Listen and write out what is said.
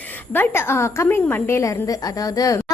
but coming மண்டேலேருந்து, அதாவது